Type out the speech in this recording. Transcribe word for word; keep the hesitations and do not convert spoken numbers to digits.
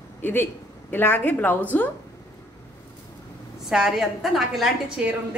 ఇది ఇలాగే బ్లౌజు, శారీ అంతా. నాకు ఇలాంటి చీర ఉంది.